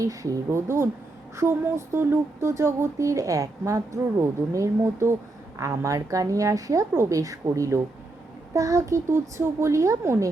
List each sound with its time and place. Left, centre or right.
0.0 s a woman's voice: right